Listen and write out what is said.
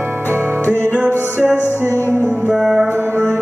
Been obsessing about my